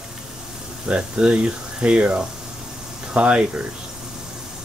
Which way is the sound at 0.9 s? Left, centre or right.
Centre.